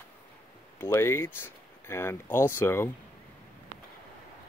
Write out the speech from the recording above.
blades and also